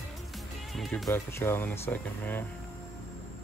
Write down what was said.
I'm gonna get back with y'all in a second, man.